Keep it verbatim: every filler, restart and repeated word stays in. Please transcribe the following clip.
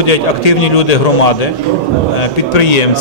Активні люди громади, підприємці.